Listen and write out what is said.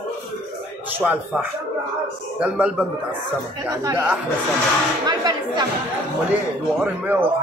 شو على الفحم، ده الملبن بتاع السمك، يعني ده أحلى سمك. ملبن السمك. امال إيه الوقار 100.